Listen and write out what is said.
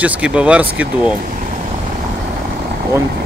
Баварский дом. Он